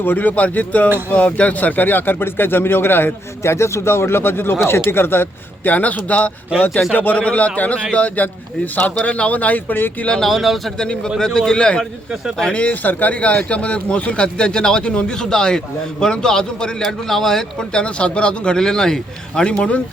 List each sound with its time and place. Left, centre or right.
0.0 s a man's voice: left
10.1 s speech: centre
11.2 s speech: centre